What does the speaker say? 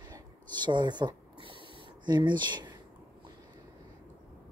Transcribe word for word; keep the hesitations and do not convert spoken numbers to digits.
Sorry for image.